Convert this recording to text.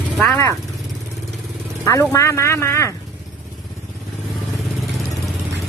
วางแล้ว มาลูกมา มา มา